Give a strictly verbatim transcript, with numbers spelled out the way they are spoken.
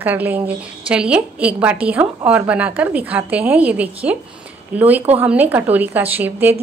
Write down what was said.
कर लेंगे। चलिए एक बाटी हम और बनाकर दिखाते हैं। ये देखिए, लोई को हमने कटोरी का शेप दे दिया।